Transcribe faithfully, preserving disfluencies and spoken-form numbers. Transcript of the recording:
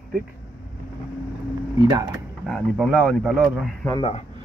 Tic. Y nada, nada, ni para un lado ni para el otro, no andaba.